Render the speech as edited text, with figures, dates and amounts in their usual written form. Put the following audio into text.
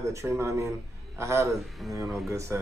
The treatment, I mean, I had a good set.